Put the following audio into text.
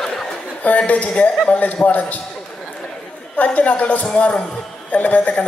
ಎಡ್ಡೆಜಿಗೆ ಮಲ್ಲೇಜ್ ಪಾಡಂಚಿ ಅಂಚಿನ ಅಕಲ್ಡ ಸುಮಾರು ಉಂಟು ಎಲ್ಲ ಬೇತಕನ.